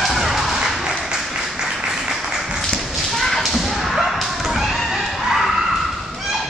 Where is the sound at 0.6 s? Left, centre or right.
Centre.